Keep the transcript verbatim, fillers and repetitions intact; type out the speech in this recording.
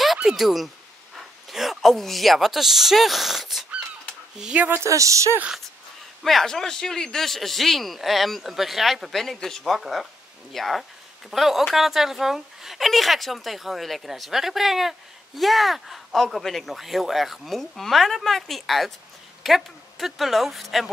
Happy doen. Oh ja, wat een zucht. Ja, wat een zucht. Maar ja, zoals jullie dus zien en begrijpen, ben ik dus wakker. Ja, ik heb Ro ook aan de telefoon. En die ga ik zo meteen gewoon weer lekker naar zijn werk brengen. Ja, ook al ben ik nog heel erg moe, maar dat maakt niet uit. Ik heb het beloofd en